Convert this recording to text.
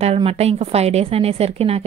అనమాట. ఇంకా 5 డేస్ అనేసరికి నాకు.